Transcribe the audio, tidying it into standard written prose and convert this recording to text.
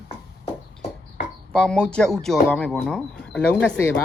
ပေါင်မုန့်ကြက်ဥကြော်သွားမယ်ပေါ့နော်အလုံး20ပါ။